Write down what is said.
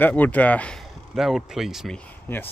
That would please me. Yes.